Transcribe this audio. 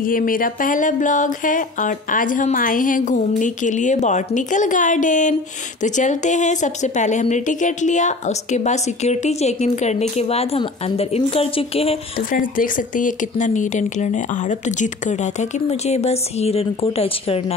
ये मेरा पहला ब्लॉग है और आज हम आए हैं घूमने के लिए बॉटनिकल गार्डन। तो चलते हैं। सबसे पहले हमने टिकट लिया, उसके बाद security check in करने के बाद हम अंदर इन कर चुके हैं। तो फ्रेंड्स देख सकते हैं ये कितना neat and clean है। आरब तो जिद कर रहा था कि मुझे बस हिरन को टच करना।